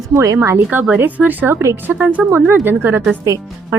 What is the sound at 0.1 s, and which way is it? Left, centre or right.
Speech, right.